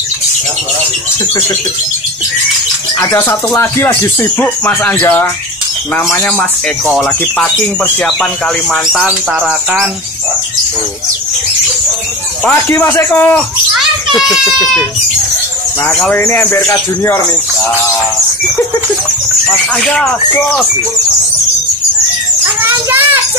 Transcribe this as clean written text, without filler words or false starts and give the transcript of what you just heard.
Ada satu lagi sibuk Mas Angga. Namanya Mas Eko, lagi packing persiapan Kalimantan, Tarakan. Tuh. Pagi Mas Eko. Nah, kalau ini MBRK Junior nih. Mas Angga, jos. Mas Angga.